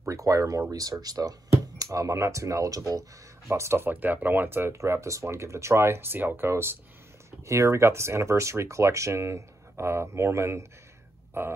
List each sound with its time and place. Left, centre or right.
0.0 s speech: right